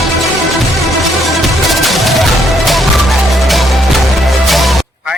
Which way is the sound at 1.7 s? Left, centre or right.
Centre.